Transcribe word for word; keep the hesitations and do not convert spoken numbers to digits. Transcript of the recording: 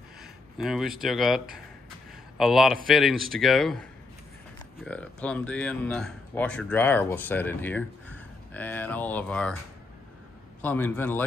And we still got a lot of fittings to go. Got a plumbed in uh, washer dryer will set in here, and all of our plumbing ventilation.